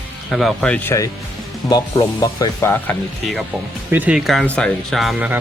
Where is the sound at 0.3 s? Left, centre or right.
Centre.